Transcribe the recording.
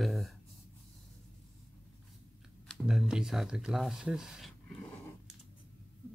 Then these are the glasses.